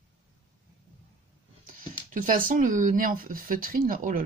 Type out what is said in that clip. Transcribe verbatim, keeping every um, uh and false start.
De toute façon, le nez en feutrine, oh là.